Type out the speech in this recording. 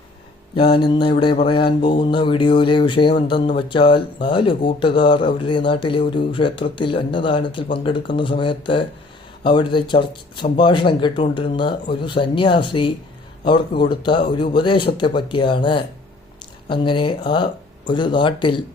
ഞാൻ ഇന്ന് ഇവിടെ പറയാൻ പോകുന്ന വീഡിയോയിലെ വിഷയം എന്തെന്ന് വച്ചാൽ, നാല് കൂട്ടുകാർ അവരുടെ നാട്ടിലെ ഒരു ക്ഷേത്രത്തിൽ അന്നദാനത്തിൽ പങ്കെടുക്കുന്ന സമയത്ത് അവരുടെ സംഭാഷണം കേട്ടുകൊണ്ടിരുന്ന ഒരു സന്യാസി അവർക്ക് കൊടുത്ത ഒരു ഉപദേശത്തെ പറ്റിയാണ്. അങ്ങനെ ആ ഒരു നാട്ടിൽ.